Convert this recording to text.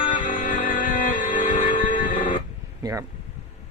นี่ครับ